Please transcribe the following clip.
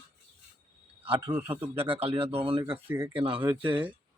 18 শতক জায়গা কালীনাথ বর্মনের কাছ থেকে কেনা হয়েছে।